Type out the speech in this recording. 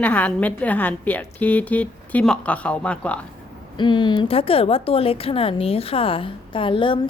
อาหารเม็ดหรืออาหารเปียกที่เหมาะกับเขามากกว่า ถ้าเกิดว่าตัวเล็กขนาดนี้ค่ะ การเริ่ม